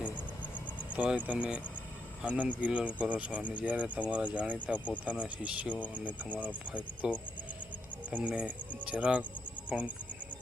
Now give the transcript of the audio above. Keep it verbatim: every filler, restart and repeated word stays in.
તોય તમે આનંદ કિલોલ કરો છો અને જ્યારે તમારા જાણીતા, પોતાના શિષ્યો અને તમારા ભક્તો તમને જરાક પણ.